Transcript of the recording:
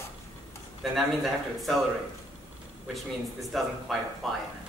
Then that means I have to accelerate, which means this doesn't quite apply.